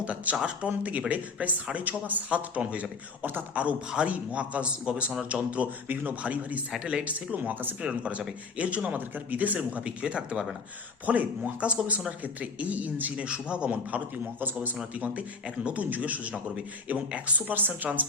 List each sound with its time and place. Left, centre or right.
0.0 s a man's voice: right
2.6 s a man's voice: right
3.2 s a man's voice: right
3.5 s a man's voice: right
7.0 s speech: right
7.8 s a man's voice: right
13.2 s a man's voice: right
14.8 s a man's voice: right